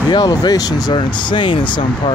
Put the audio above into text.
The elevations are insane in some parts.